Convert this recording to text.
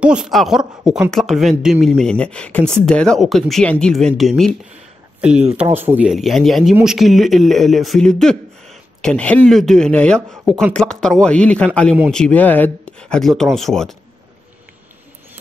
Poste آخر وكنطلق ال 22000 من هنا، كنسد هذا وكتمشي عندي ال 22000 ال transfo ديالي. يعني عندي مشكل في le 2، كنحل le 2 هنايا وكنطلق ال 3 هي اللي كان alimenter بها هاد le transfo هذا.